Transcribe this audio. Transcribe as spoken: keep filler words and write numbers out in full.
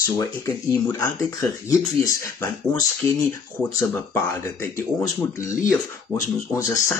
So ek en u moet altyd gereed wees, want ons ken nie God se bepaalde tyd nie. Ons moet leef, ons moet ons.